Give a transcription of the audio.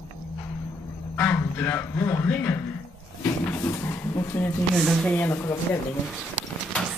Andra våningen. Måste ner till Jylland igen och kolla på Grävlingen.